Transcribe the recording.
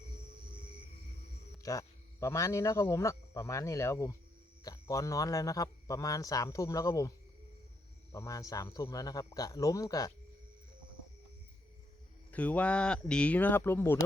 ก็ประมาณนี้นะครับผมเนาะประมาณนี้แล้วผม กะก่อนนอนแล้วนะครับ ประมาณ3 ทุ่มแล้วครับผม ประมาณ3 ทุ่มแล้วนะครับ กะล้มกะ ถือว่าดีอยู่นะครับล้มบุญ